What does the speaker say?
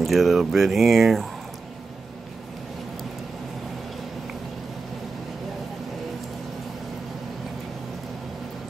Get a little bit here.